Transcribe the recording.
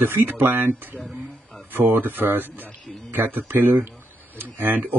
The feed plant for the first caterpillar, and